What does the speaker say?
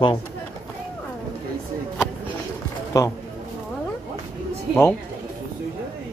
Bom. Bom. Bom?